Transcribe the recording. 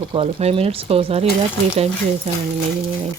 5 మినిట్స్కి ఒకసారి ఇలా 3 టైమ్స్ వేసానండి నెయ్యి నేనైతే.